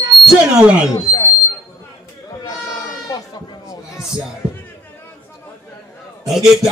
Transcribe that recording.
General. I'll give.